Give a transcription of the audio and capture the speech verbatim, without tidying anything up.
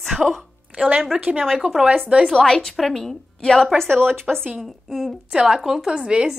Eu lembro que minha mãe comprou o S dois Lite pra mim. E ela parcelou, tipo assim, em sei lá quantas vezes.